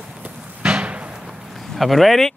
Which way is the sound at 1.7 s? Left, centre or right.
Centre.